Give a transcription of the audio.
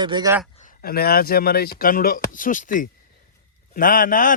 ભેગા. અને આ છે અમારે કાનુડો સુસ્તી. ના ના.